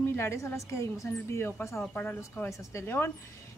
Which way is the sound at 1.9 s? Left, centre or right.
Centre.